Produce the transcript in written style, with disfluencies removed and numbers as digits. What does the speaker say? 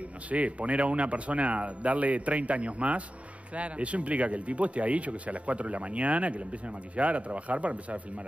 No sé, poner a una persona, darle 30 años más. Claro. Eso implica que el tipo esté ahí, yo que sé, a las 4 de la mañana, que lo empiecen a maquillar, a trabajar para empezar a filmar.